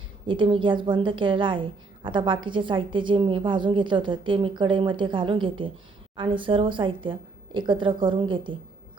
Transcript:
इथे मी गॅस बंद केलेला आहे. आता बाकीचे साहित्य जे मी भाजून घेतलं होतं ते मी कढईमध्ये घालून घेते आणि सर्व साहित्य एकत्र करून घेते.